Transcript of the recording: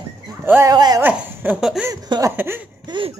ओए, ओए, ओए, ओए।